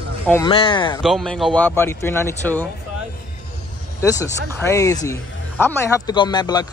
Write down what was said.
Oh man, Go Mango Wide Body 392. This is crazy. I might have to go matte black.